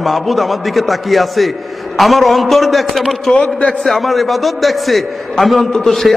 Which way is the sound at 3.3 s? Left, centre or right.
Left.